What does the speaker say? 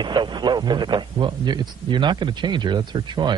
So slow physically. Well, you're not going to change her. That's her choice.